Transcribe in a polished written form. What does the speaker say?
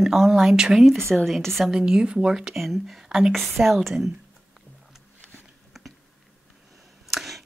An online training facility into something you've worked in and excelled in.